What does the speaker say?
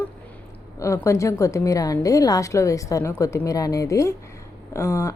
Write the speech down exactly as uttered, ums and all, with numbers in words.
కొంచెం కొత్తిమీర అండి, లాస్ట్లో వేస్తాను కొత్తిమీర అనేది.